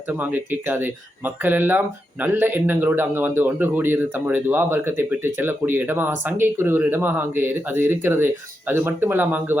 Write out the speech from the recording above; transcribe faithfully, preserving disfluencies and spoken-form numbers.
அங்கே கேட்காது. மக்கள் எல்லாம் நல்ல எண்ணங்களோடு அங்கே வந்து ஒன்று கூடியிருந்து தம்முடைய துவா பர்க்கத்தை பெற்று செல்லக்கூடிய இடமாக, சங்கைக்குரிய ஒரு இடமாக அங்கே அது இருக்கிறது. அது மட்டுமல்லாமல் அங்கு.